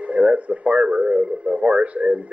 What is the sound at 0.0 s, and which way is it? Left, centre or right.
Radio, right.